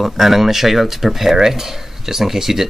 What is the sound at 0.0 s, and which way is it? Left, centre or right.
Speech, centre.